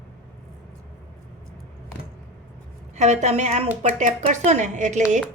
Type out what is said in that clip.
હવે તમે આમ ઉપર ટેપ કરશો ને એટલે એ